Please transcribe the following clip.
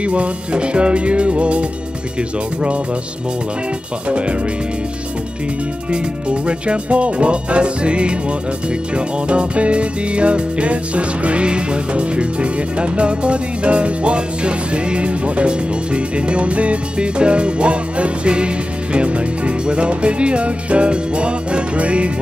Want to show you all pictures of rather smaller but very sporty people, rich and poor. What a scene, what a picture on our video. It's a scream when you're shooting it and nobody knows. What's a scene, what is naughty in your libido. What a team, me and matey with our video shows. What a dream.